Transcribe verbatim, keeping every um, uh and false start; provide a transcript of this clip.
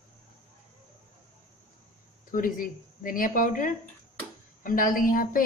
थोड़ी सी धनिया पाउडर हम डाल देंगे यहाँ पे।